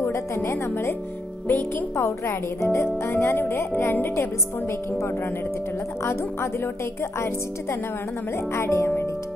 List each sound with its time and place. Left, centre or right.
0.0 s speech: left
6.0 s speech: left
8.4 s speech: left